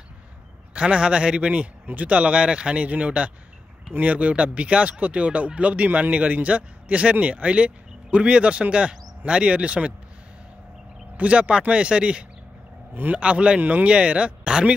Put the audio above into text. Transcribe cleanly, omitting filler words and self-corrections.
खाना खाँदाखेरि पनि जुत्ता लगाएर खाने जुन एउटा उनीहरूको एउटा विकासको त्यो एउटा उपलब्धि मान्ने गरिन्छ। त्यसरी नै अहिले पूर्वीय दर्शनका नारीहरूले समेत पूजापाठमा यसरी आफूलाई नङ्ग्याएर धार्मिक।